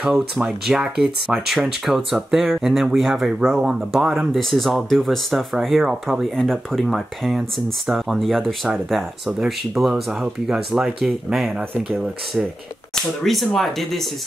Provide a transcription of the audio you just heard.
Coats, my jackets, my trench coats up there, and then we have a row on the bottom. This is all Duva stuff right here. I'll probably end up putting my pants and stuff on the other side of that. So there she blows. I hope you guys like it. Man, I think it looks sick. So the reason why I did this is